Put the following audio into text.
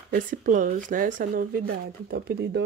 esse plus, né? Essa novidade. Então, eu pedi